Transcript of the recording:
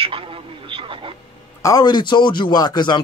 I already told you why, because I'm